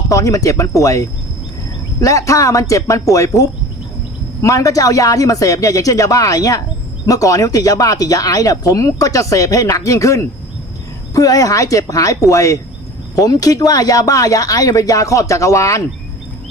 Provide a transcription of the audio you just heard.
ตอนที่มันเจ็บมันป่วย และถ้ามันเจ็บมันป่วยปุ๊บ มันก็จะเอายาที่มาเสพเนี่ยอย่างเช่นยาบ้าอย่างเงี้ยเมื่อก่อนที่ผมติดยาบ้าติดยาไอซ์เนี่ยผมก็จะเสพให้หนักยิ่งขึ้น เพื่อให้หายเจ็บหายป่วย ผมคิดว่ายาบ้ายาไอซ์เนี่ยเป็นยาครอบจักรวาล